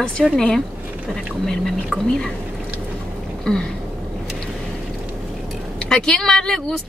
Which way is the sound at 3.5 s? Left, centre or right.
Centre.